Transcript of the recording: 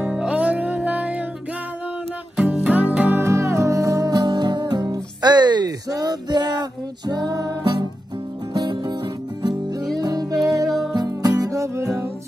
अरूलाई अँगालो। ए। सन्ध्या हुन्छ। दिल मेरो घबराउँछ।